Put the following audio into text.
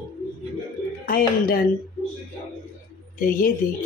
I am done. तो ये देखिए।